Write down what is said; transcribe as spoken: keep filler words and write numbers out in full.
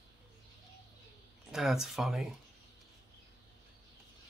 That's funny.